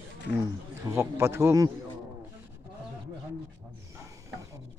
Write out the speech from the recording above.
Vawk pathum.